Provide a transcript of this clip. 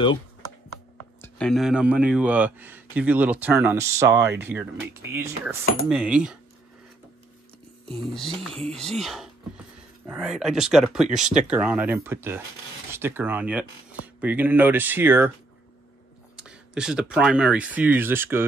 And then I'm going to give you a little turn on the side here to make it easier for me. Easy, easy. All right, I just got to put your sticker on. I didn't put the sticker on yet. But you're going to notice here, this is the primary fuse. This goes